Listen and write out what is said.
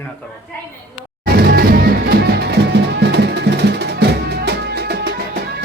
કરવા.